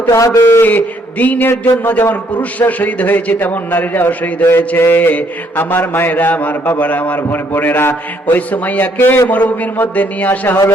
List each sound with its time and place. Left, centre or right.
0.1 s a man's voice: left
0.6 s a man's voice: left
1.5 s mantra: left
1.9 s a man's voice: left
2.3 s a man's voice: left
4.8 s mantra: left
6.1 s a man's voice: left
7.3 s mantra: left
8.4 s a man's voice: left
9.0 s mantra: left
9.3 s a man's voice: left